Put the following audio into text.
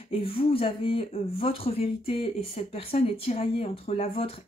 Et vous avez votre vérité et cette personne est tiraillée entre la vôtre.